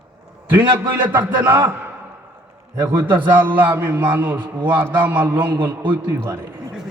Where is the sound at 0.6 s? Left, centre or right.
Right.